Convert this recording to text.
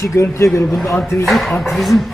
Görüntüye göre bunda antifriz yok. Antifrizin.